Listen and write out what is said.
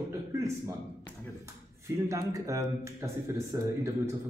Dr. Hülsmann. Danke. Vielen Dank, dass Sie für das Interview zur